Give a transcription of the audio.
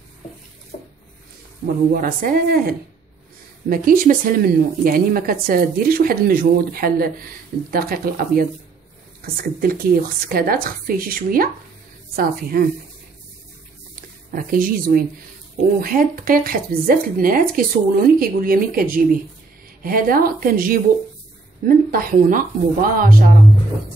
امال هو راه ساهل، ما كاينش مسهل منه، يعني ما كتديريش واحد المجهود بحال الدقيق الأبيض، خاصك تدلكيه وخاصك هذا تخفيه شي شوية صافي. ها راه كيجي زوين. وهاد الدقيق حيت بزاف البنات كيسولوني كيقولوا لي منين كتجيبيه، هذا كنجيبو من الطاحونه مباشرة.